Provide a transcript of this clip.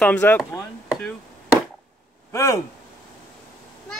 Thumbs up. 1, 2, boom!